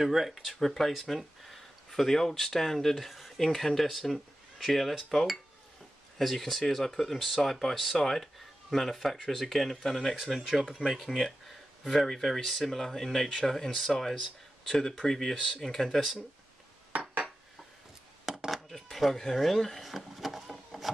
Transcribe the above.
Direct replacement for the old standard incandescent GLS bulb. As you can see, as I put them side by side, manufacturers again have done an excellent job of making it very, very similar in nature, in size, to the previous incandescent. I'll just plug her in.